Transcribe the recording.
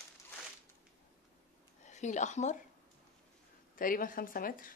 في الأحمر تقريبا 5 متر.